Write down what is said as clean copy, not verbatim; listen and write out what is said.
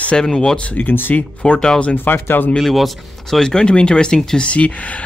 7 watts, you can see 4,000, 5,000 milliwatts. So it's going to be interesting to see.